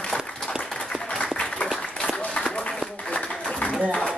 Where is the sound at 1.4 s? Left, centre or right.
Left.